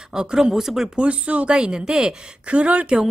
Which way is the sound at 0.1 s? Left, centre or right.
Centre.